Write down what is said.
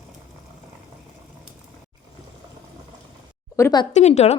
ഒരു 10 മിനിറ്റോളം.